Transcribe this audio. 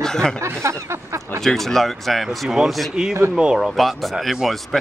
Due to low exam scores. You wanted even more of it, perhaps. But it was.